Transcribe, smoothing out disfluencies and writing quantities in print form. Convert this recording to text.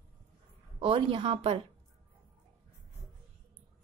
और यहाँ पर।